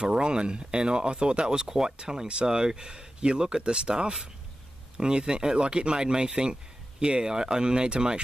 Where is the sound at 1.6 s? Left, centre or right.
Centre.